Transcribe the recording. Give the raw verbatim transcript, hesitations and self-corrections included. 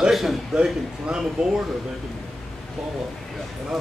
They can, they can climb aboard or they can fall off. Yeah. And I